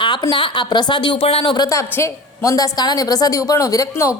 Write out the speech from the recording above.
આપના આ પ્રસાદી ઉપરણાનો પ્રતાપ છે. મોહનદાસ કાણાને પ્રસાદી ઉપરણો વિરક્તનો.